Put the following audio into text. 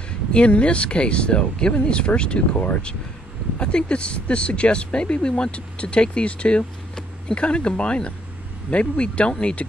In this case, though, given these first two cards, I think this suggests maybe we want to take these two and kind of combine them. Maybe we don't need to